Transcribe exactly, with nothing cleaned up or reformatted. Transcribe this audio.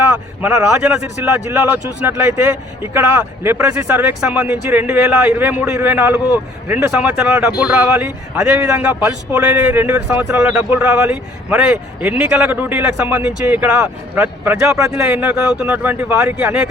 మన రాజన్న సిరిసిల్ల జిల్లాలో చూసినట్లయితే ఇక్కడ లెప్రసీ సర్వేకి సంబంధించి రెండు వేల ఇరవై మూడు ఇరవై నాలుగు రెండు సంవత్సరాల డబ్బులు రావాలి. అదేవిధంగా పల్స్ పోలియో రెండు వేల సంవత్సరాల డబ్బులు రావాలి. మరి ఎన్నికలకు డ్యూటీలకు సంబంధించి ఇక్కడ ప్ర ప్రజాప్రతినిధులు ఎన్నికవుతున్నటువంటి వారికి అనేక.